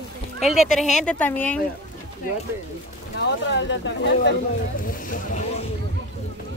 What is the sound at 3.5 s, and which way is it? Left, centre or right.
Speech, left.